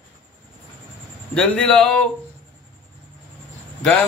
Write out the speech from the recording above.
जल्दी लाओ। गाय।